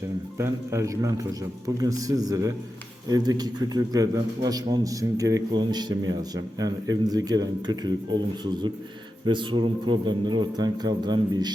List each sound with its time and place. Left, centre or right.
0.3 s a man's voice: centre